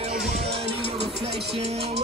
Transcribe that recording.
One in your reflection.